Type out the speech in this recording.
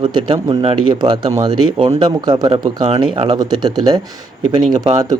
திட்டம் முன்னாடியே பார்த்த மாதிரி 1.75 பரப்பு காணி அளவு திட்டத்தில் இப்போ நீங்கள் பார்த்து.